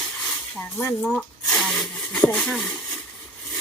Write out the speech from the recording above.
กากมันเนาะ บาดนี้ก็สิใส่ห้ำ